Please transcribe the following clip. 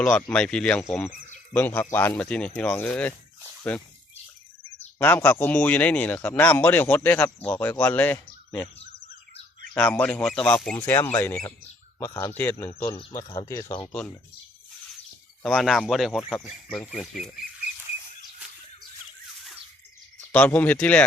รอดไม้พี่เลี้ยงผม เบิ้งผักหวานมาที่นี่พี่น้องเอ้ยเบิ้ง งามค่ะโกมูอยู่ในนี่นะครับน้ำบ่ได้หดเด้ครับ บอกไว้ก่อนเลยนี่ น้ำบ่ได้หดแต่ว่าผมแซมไว้นี่ครับมะขามเทศหนึ่งต้นมะขามเทศสองต้น แต่ว่าน้ำบ่ได้หดครับ เบิ้งพื้นที่ไว้ ตอนผมเห็นที่แรก